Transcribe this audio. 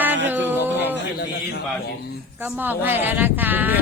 ธุ คลิปนี้บ่าวจิน ก็มอบให้แล้วนะคะ